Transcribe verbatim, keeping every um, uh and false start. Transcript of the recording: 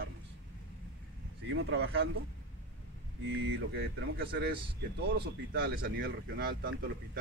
Seguimos trabajando y lo que tenemos que hacer es que todos los hospitales a nivel regional, tanto el hospital